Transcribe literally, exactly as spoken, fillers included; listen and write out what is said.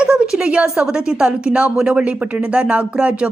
ಬೆಳಗಾವಿ ಜಿಲ್ಲೆಯ ಸವದತ್ತಿ ತಾಲೂಕಿನ ಮುನವಳ್ಳಿ ಪಟ್ಟಣದ ನಾಗರಾಜ.